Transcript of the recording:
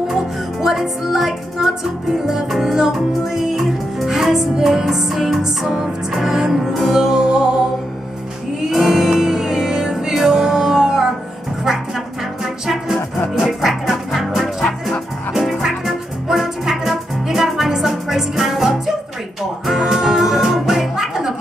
What it's like not to be left lonely as they sing soft and low. If you're cracking up and having like checking up, if you're cracking up and having like checking up, if you're cracking up, why don't you pack it up? You gotta find yourself a crazy kind of love. 2, 3, 4. Way like a.